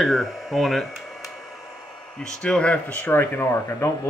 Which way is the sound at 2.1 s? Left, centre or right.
Centre.